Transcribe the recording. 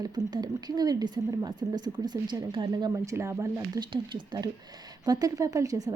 పొందుతారు. ముఖ్యంగా వీరు డిసెంబర్ మాసంలో శుక్రుడు సంచారం కారణంగా మంచి లాభాలను, అదృష్టాన్ని చూస్తారు. వర్తక వ్యాపారాలు చేసే.